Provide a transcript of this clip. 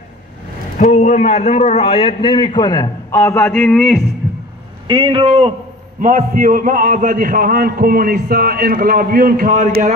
حقوق مردم رو رعایت نمی‌کنه، آزادی نیست. این رو ما آزادی خواهان، کمونیستا، انقلابیون، کارگران.